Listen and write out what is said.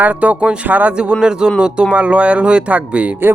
আর তখন সারা জীবনের জন্য তোমার লয়াল হয়ে থাকবে।